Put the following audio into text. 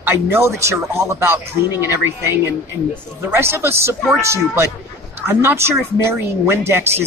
I know that you're all about cleaning and everything, and the rest of us supports you, but I'm not sure if marrying Windex